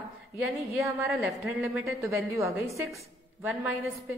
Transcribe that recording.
यानी ये हमारा left hand limit है, तो वैल्यू आ गई 6 1 माइनस पे।